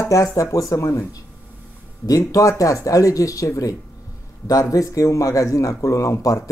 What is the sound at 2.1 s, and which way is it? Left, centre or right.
Speech, left.